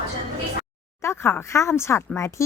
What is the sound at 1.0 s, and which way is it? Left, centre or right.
Speech, centre.